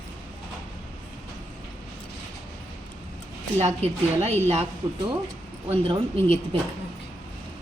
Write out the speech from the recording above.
ಇಲ್ಲಿ ಹಾಕಿರ್ತೀವಲ್ಲ, ಇಲ್ಲಿ ಹಾಕ್ಬಿಟ್ಟು ಒಂದು ರೌಂಡ್ ಹಿಂಗೆ ಎತ್ತಬೇಕು.